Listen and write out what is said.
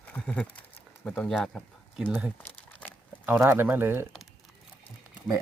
ไม่ต้องยากครับ กินเลย เอาราดเลยไหมหรือ ไม่